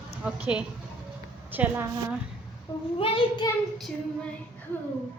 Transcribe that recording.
Okay, चला. Welcome to my home.